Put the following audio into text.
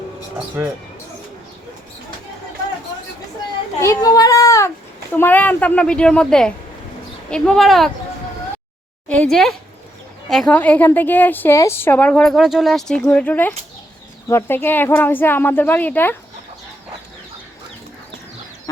ঈদ মুবারক। তোমারে আনতাম না ভিডিওর মধ্যে। ঈদ মুবারক। এই যে এখন এখান থেকে শেষ, সবার ঘরে ঘরে চলে আসছি ঘুরে টুরে ঘর থেকে। এখন হয়েছে আমাদের বাড়ি এটা।